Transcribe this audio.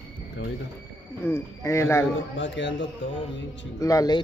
Qué bonito. Va quedando todo bien chingón. La leche.